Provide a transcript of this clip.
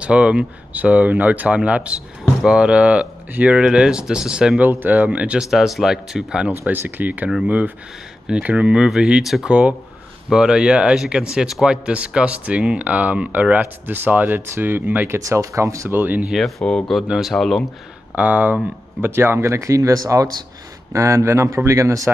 Home, so no time lapse. But here it is disassembled. It just has like two panels basically you can remove, and you can remove a heater core. But yeah, as you can see, it's quite disgusting. A rat decided to make itself comfortable in here for God knows how long. But yeah, I'm gonna clean this out, and then I'm probably gonna